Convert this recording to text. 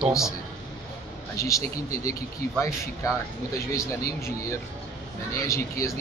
Você. A gente tem que entender que o que vai ficar, muitas vezes não é nem o dinheiro, não é nem as riquezas,